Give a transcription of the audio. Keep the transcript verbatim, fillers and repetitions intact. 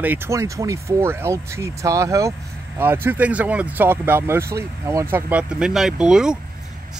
A twenty twenty-four L T Tahoe. Uh, two things I wanted to talk about mostly. I want to talk about the Midnight Blue.